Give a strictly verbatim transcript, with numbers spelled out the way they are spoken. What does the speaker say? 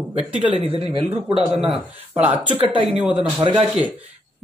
ವ್ಯಕ್ತಿಗಳೇನಿದ್ದಾರೆ, ನೀವೆಲ್ಲರೂ ಕೂಡ ಅದನ್ನು ಬಹಳ ಅಚ್ಚುಕಟ್ಟಾಗಿ ನೀವು ಅದನ್ನು ಹೊರಗಾಕಿ.